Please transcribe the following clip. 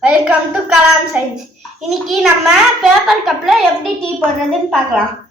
Welcome to Kalam science. இன்னைக்கு நம்ம paper கப்பில் எப்படி டீ போடுறதுன்னு பார்க்கலாம்.